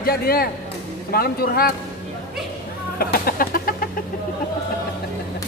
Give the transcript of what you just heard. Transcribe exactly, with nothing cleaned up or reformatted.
Dia semalam curhat.